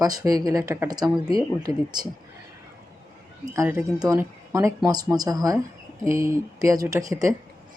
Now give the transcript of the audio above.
পাশ হয়ে গেলে একটা কাঁটা চামচ দিয়ে উল্টে দিচ্ছি। আর এটা কিন্তু অনেক অনেক মচমচা হয় এই পেঁয়াজুটা খেতে।